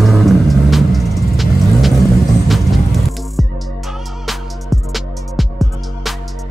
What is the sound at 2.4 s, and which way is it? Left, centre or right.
Music, centre.